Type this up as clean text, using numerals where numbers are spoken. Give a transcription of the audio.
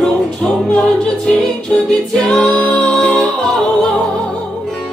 容充满着青春的骄傲。